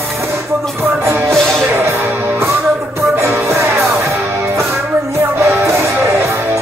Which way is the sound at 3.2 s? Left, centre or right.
Right.